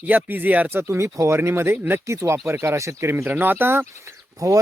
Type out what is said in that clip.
या PGRचा तुम्ही फवारणीमध्ये नक्कीच वापर करा शेतकरी मित्रांनो. आता.